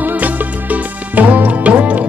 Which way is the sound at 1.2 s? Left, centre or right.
Right.